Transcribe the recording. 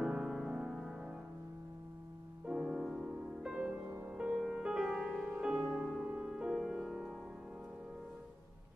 (no speech)